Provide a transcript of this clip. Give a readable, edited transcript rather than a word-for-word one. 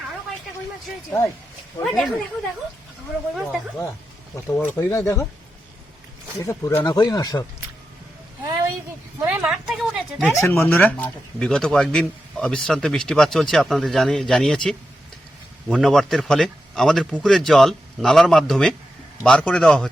আরো কয়েকটা কই মাছ রয়েছে। তাই? ওই দেখো দেখো দেখো, কত বড় কই মাছ দেখো। বাহ, কত বড় কই মাছ দেখো, এটা পুরানো কই মাছ সব। হ্যাঁ, ওই মনে হয় মাঠ থেকে উঠেছে, তাই না? দেখছেন বন্ধুরা, বিগত কয়েকদিন অবিশ্রান্ত বৃষ্টিপাত চলছে, আপনাদের জানিয়েছি। ঘূর্ণাবর্তের ফলে আমাদের পুকুরের জল নালার মাধ্যমে বার করে দেওয়া হচ্ছে।